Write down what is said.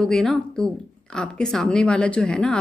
ना तो आपके सामने वाला जो है ना।